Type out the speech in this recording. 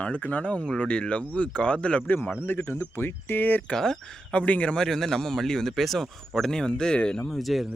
நாளுக்கு நாளாக உங்களுடைய லவ் காதல் அப்படியே மலர்ந்துக்கிட்டு வந்து போயிட்டே இருக்கா அப்படிங்கிற மாதிரி வந்து நம்ம மல்லி வந்து பேச உடனே வந்து நம்ம விஜய்.